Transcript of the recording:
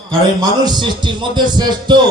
কারণ মানুষ সৃষ্টির মধ্যে শ্রেষ্ঠ।